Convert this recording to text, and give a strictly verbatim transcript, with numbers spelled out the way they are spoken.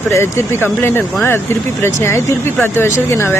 திருப்பி கம்ப்ளைண்ட் போனால் அது திருப்பி பிரச்சனை ஆகி திருப்பி பத்து வருஷத்துக்கு நான்.